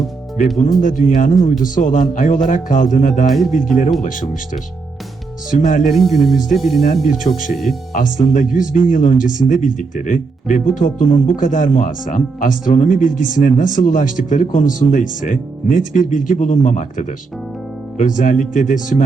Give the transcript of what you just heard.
ve bunun da dünyanın uydusu olan Ay olarak kaldığına dair bilgilere ulaşılmıştır. Sümerlerin günümüzde bilinen birçok şeyi aslında 100.000 yıl öncesinde bildikleri ve bu toplumun bu kadar muazzam astronomi bilgisine nasıl ulaştıkları konusunda ise net bir bilgi bulunmamaktadır. Özellikle de Sümer